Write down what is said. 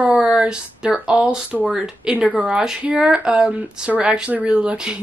Drawers, they're all stored in the garage here. So we're actually really lucky.